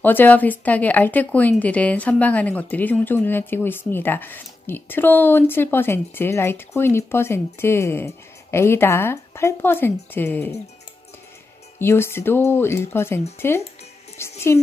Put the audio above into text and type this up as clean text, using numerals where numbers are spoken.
어제와 비슷하게 알트코인들은 선방하는 것들이 종종 눈에 띄고 있습니다. 트론 7%, 라이트코인 2%, 에이다 8%, 이오스도 1%, 스팀.